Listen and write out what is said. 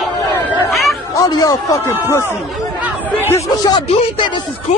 All of y'all fucking pussy. This what y'all do? You think this is cool?